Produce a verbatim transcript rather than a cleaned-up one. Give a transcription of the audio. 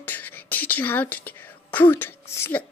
Teach you how to do cool tricks. Look.